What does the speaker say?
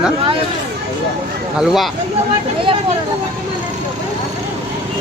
ना हलवा.